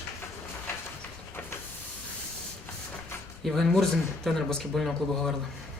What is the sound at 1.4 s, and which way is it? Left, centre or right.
Hiss, left.